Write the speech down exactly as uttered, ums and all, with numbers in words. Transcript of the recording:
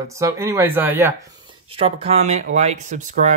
So anyways, uh, yeah, just drop a comment, like, subscribe.